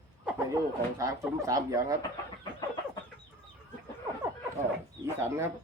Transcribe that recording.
ในโลกของช้างซุ้มสามเหี่ยวครับ ก็สีสันนะครับ